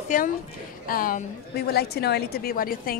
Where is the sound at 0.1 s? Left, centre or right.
Left.